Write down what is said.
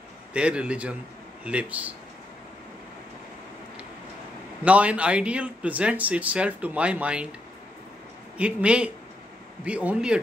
Their religion lives. Now an ideal presents itself to my mind. It may be only a